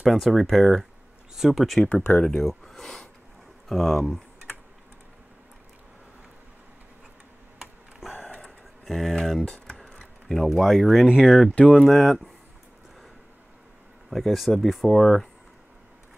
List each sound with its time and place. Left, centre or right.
0.0 s speech: centre
8.0 s a sound: centre
8.8 s speech: centre
9.4 s speech: centre
9.8 s tick-tock: centre
10.2 s speech: centre
14.1 s speech: centre